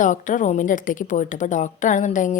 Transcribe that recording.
Doctor റൂമിന്റെ അടുത്തേക്ക് പോയിട്ട്. അപ്പോൾ ഡോക്ടറാണെന്നുണ്ടെങ്കിൽ